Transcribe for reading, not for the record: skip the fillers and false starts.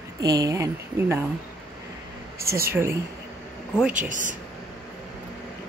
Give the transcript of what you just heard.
And, you know, it's just really gorgeous.